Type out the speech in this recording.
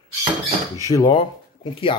Jiló com quiabo.